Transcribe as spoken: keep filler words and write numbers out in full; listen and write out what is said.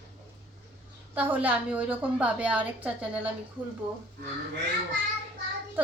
তাহলে আমি ওই রকমভাবে আরেকটা চ্যানেল আমি খুলবো। তো।